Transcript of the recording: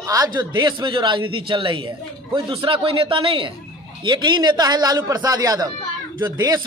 आज जो देश में जो राजनीति चल रही है, कोई दूसरा कोई नेता नहीं है, एक ही नेता है लालू प्रसाद यादव, जो देश।